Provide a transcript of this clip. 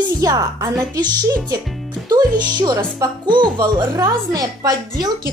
Друзья, а напишите, кто еще распаковывал разные подделки.